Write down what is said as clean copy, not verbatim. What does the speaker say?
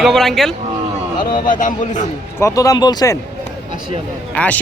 খবর আঙ্কেল? ভালো বাবা, দাম বলেছি। কত দাম বলছেন? 80,000।